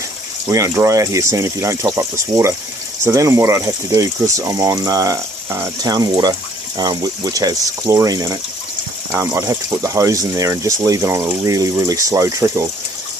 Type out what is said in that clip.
We're going to dry out here soon if you don't top up this water. So then what I'd have to do, because I'm on town water, which has chlorine in it, I'd have to put the hose in there and just leave it on a really, really slow trickle.